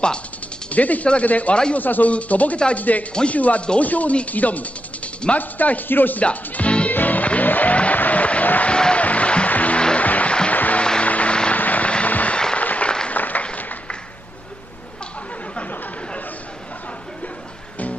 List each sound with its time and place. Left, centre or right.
0.7 s speech: left
6.2 s music: left
6.9 s music: left
8.7 s a sound: centre
9.0 s music: left
10.5 s music: left
10.8 s vehicle: left
11.9 s fireworks: left
12.5 s applause: left